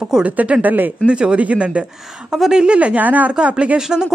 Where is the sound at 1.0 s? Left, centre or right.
Right.